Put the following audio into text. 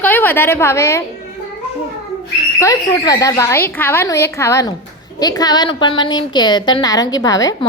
કયું વધારે ભાવે? કયું ફ્રૂટ વધારે ભાવે? એ ખાવાનું, એ ખાવાનું, એ ખાવાનું. પણ મને એમ કે તને નારંગી ભાવે?